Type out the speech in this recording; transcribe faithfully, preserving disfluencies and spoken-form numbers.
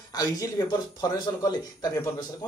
ଆଉ easily vapour formation କଲେ ତା ଭେପର ପ୍ରେସର।